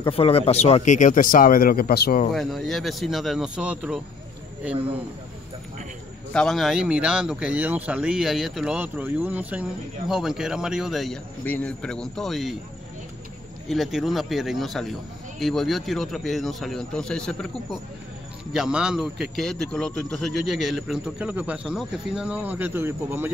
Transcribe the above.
¿Qué fue lo que pasó aquí? ¿Qué usted sabe de lo que pasó? Bueno, ella es vecina de nosotros. Estaban ahí mirando que ella no salía y esto y lo otro. Y un joven que era marido de ella vino y preguntó y le tiró una piedra y no salió. Y volvió a tirar otra piedra y no salió. Entonces él se preocupó llamando que esto y que lo otro. Entonces yo llegué y le pregunto, ¿qué es lo que pasa? No, que Fina no, que esto. Pues vamos.